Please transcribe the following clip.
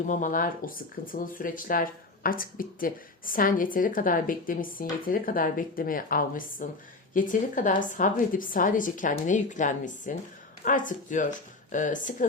Uyumamalar, o sıkıntılı süreçler artık bitti. Sen yeteri kadar beklemişsin, yeteri kadar beklemeye almışsın. Yeteri kadar sabredip sadece kendine yüklenmişsin. Artık diyor sıkıntı.